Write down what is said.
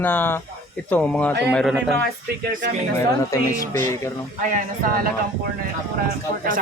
Na ito, mga to, mayroon na tayo. Ayan, may mga speaker kami na Mayroon na tayong Sonti. speaker, no? Ayan, nasa halagang 4,000.